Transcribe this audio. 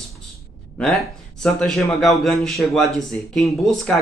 Né? Santa Gema Galgani chegou a dizer: quem busca a